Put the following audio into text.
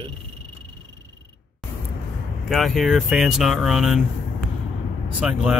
Got here, fan's not running. Sight glass.